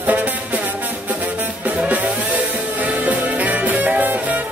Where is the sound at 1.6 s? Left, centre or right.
Right.